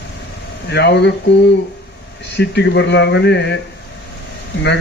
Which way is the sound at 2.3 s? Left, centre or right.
Left.